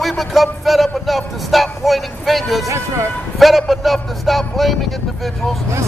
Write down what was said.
We become fed up enough to stop pointing fingers, fed up enough to stop blaming individuals,